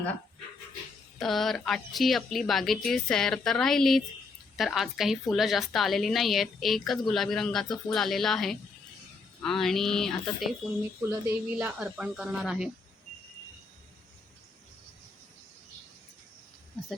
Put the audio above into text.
तर आजची आपली बागेची सैर तर राहिलीच. तर आज काही फुलं जास्त आलेली नाही आहेत, एकच गुलाबी रंगाचं फूल आलेलं आहे आणि आता ते फूल मी कुलदेवीला अर्पण करणार आहे. असं.